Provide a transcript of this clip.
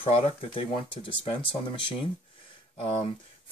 Product that they want to dispense on the machine.